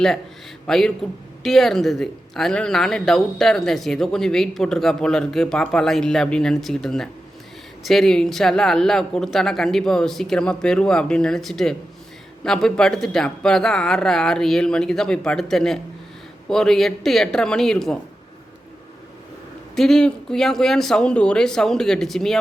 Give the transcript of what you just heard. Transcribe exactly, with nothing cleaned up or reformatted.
இல்லை, வயிறு குட்டியாக இருந்தது. அதனால் நானே டவுட்டாக இருந்தேன். சரி, ஏதோ கொஞ்சம் வெயிட் போட்டிருக்கா போல இருக்குது, பாப்பாலாம் இல்லை அப்படின்னு நினச்சிக்கிட்டு இருந்தேன். சரி இன்ஷா அல்லாஹ் அல்லாஹ் கொடுத்தானா கண்டிப்பாக சீக்கிரமாக பெறுவா அப்படின்னு நினச்சிட்டு நான் போய் படுத்துட்டேன். அப்போ தான் ஆறரை ஆறு ஏழு மணிக்கு தான் போய் படுத்தேனே. ஒரு எட்டு எட்டரை மணி இருக்கும். திடீர்னு குயா குயான்னு சவுண்டு, ஒரே சவுண்டு கேட்டுச்சு. மியா.